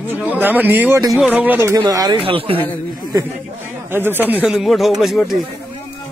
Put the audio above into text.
दामा न्ही वटी ङो ठोक्ला त फेन आरे खाल। अनि सम्झि ङो ठोक्ला वटी।